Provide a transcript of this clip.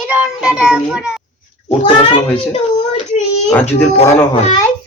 পড়তে বসানো হয়েছে। আর যদি পড়ানো হয়।